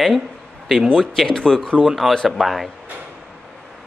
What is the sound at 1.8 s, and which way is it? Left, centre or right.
Speech, centre.